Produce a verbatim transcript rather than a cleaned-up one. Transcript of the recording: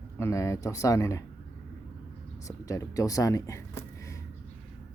ອັນໄຫນເຈົ້າຊານີ້ນະ ສົນໃຈດອກເຈົ້າຊານີ້.